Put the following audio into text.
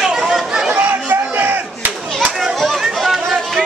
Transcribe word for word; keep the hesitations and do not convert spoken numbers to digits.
Come on, Batman!